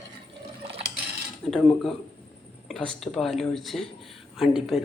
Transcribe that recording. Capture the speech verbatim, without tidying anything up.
എന്നിട്ട് നമുക്ക് ഫസ്റ്റ് പാലൊഴിച്ച് അണ്ടിപ്പരിപ്പ്.